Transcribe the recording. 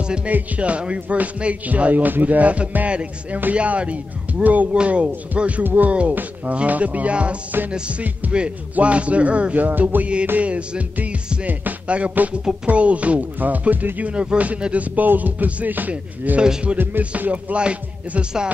Of nature and reverse nature. How you gonna do that? Mathematics and reality, real worlds, virtual worlds. Keep the beyond in a secret. Why is the earth the way it is, indecent, like a broken proposal? Put the universe in a disposal position. Yeah. Search for the mystery of life is a sign.